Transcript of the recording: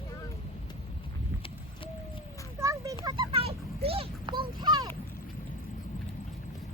เครื่องบินเขาจะไปที่กรุงเทพ